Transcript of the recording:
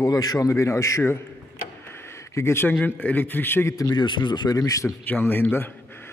O da şu anda beni aşıyor. Ki geçen gün elektrikçiye gittim biliyorsunuz, söylemiştim canlı yayında.